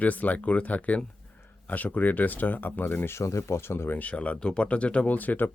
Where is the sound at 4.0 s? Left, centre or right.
Centre.